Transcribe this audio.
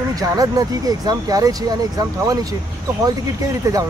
જાણ જ નથી કે એક્ઝામ ક્યારે છે અને એક્ઝામ થવાની છે, તો હોલ ટિકિટ કેવી રીતે ડાઉનલોડ?